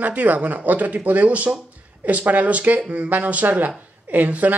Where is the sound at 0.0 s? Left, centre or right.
Right.